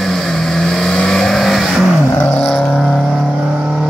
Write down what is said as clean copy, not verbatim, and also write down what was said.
(no speech)